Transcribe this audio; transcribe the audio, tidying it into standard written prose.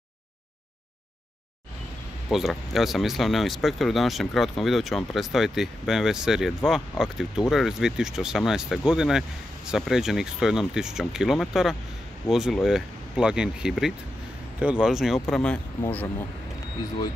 Pozdrav, ja sam Mislav Neo Inspektor. U današnjem kratkom videu ću vam predstaviti BMW serije 2 Active Tourer iz 2018. godine sa pređenih 101.000 km. Vozilo je plug-in hibrid, te od važnije opreme možemo izdvojiti.